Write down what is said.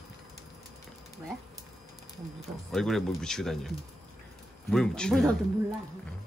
뭐야? 묻었어. 얼굴에 뭘 묻히고 다녀. 뭘 묻히고 다녀? 묻어도 몰라.